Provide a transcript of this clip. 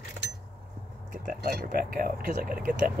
Get that lighter back out because I got to get that